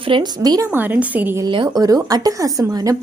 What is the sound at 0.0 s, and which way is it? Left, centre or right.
Speech, right.